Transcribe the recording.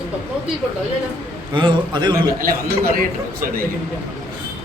നോക്കിയിട്ടുണ്ടോ? ഇല്ലല്ലോ. അതേ ഉള്ളൂ. അല്ല, വന്നെന്ന് അറിയട്ടെ വെബ്സൈറ്റ്.